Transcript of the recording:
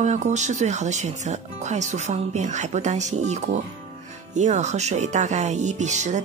高压锅是最好的选择，快速方便，还不担心溢锅。银耳和水大概1:10的。